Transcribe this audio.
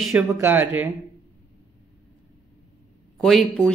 शुभ कार्य, कोई पूजा।